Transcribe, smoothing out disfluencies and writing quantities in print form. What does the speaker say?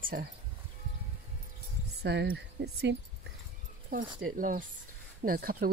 So let's see, planted it a couple of